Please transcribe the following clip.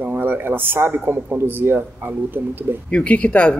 Então ela sabe como conduzir a luta muito bem. E o que está